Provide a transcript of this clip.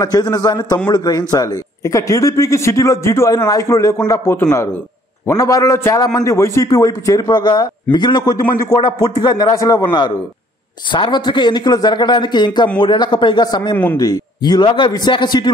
చేదు నిజాన్ని తమ్ముళ్ళు గ్రహించాలి. ఇక టీడీపీకి సిటీలో ధీటు అయిన నాయకులు లేకుండా పోతున్నారు. ఉన్నవారిలో చాలా మంది వైసీపీ వైపు చేరిపోగా మిగిలిన కొద్ది మంది కూడా పూర్తిగా నిరాశలో ఉన్నారు. సార్వత్రిక ఎన్నికలు జరగడానికి ఇంకా 3 ఏళ్లకు పైగా సమయం ఉంది. ఈలోగా విశాఖ సిటీ.